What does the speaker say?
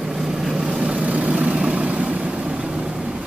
(no speech)